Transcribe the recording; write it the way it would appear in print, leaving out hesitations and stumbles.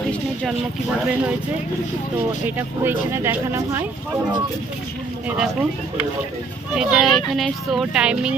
কৃষ্ণের জন্ম কিভাবে হয়েছে, তো এটা পুরো এখানে দেখানো হয়। এই দেখো, এটা এখানে শো টাইমিং।